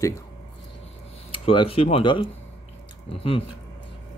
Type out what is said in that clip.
So Extreme 100.